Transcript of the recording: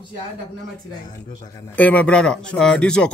Ndakunamatirai. Ndo zvakanaka. Hey, my brother, this is your.